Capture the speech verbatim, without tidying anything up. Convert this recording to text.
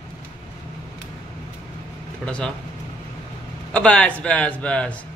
थोड़ा सा, अब बस बस बस।